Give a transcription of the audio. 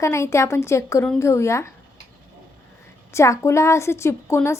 का नाही ते आपण चेक करून घेऊया. चाकूला असं चिपकूनच.